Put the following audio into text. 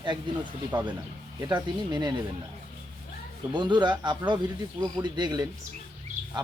একদিনও ছুটি পাবে না, এটা তিনি মেনে নেবেন না। তো বন্ধুরা, আপনারাও ভিডিওটি পুরোপুরি দেখলেন।